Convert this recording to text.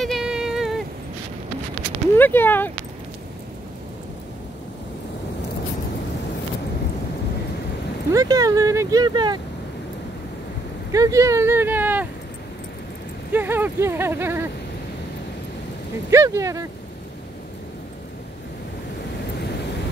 Look out! Look out, Luna, get her back! Go get her, Luna! Go get her! Go get her!